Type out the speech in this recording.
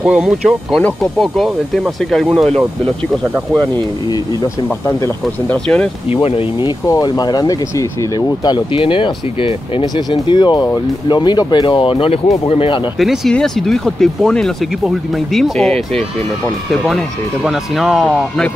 Juego mucho, conozco poco del tema, sé que algunos de los chicos acá juegan y lo hacen bastante las concentraciones. Y bueno, y mi hijo, el más grande, que sí, le gusta, lo tiene, así que en ese sentido lo miro, pero no le juego porque me gana. ¿Tenés idea si tu hijo te pone en los equipos Ultimate Team? Sí, sí, me pone. ¿Te pone? Sí, te pone, si no, no hay